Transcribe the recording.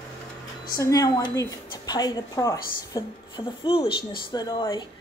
So now I live to pay the price for the foolishness that I